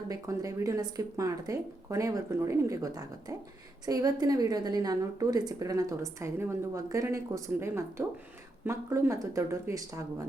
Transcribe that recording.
ಬೇಕು ಅಂದರೆ ವಿಡಿಯೋನ ಸ್ಕಿಪ್ ಮಾಡದೆ ಕೊನೆವರೆಗೂ ನೋಡಿ, ನಿಮಗೆ ಗೊತ್ತಾಗುತ್ತೆ. ಸೊ ಇವತ್ತಿನ ವಿಡಿಯೋದಲ್ಲಿ ನಾನು 2 ರೆಸಿಪಿಗಳನ್ನು ತೋರಿಸ್ತಾ ಇದ್ದೀನಿ. ಒಂದು ಒಗ್ಗರಣೆ ಕೋಸಂಬರಿ ಮತ್ತು ಮಕ್ಕಳು ಮತ್ತು ದೊಡ್ಡವ್ರಿಗೆ ಇಷ್ಟ ಆಗುವಂಥ.